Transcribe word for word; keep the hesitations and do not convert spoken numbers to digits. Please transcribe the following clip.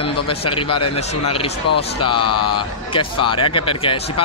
Non dovesse arrivare nessuna risposta, che fare? Anche perché si parla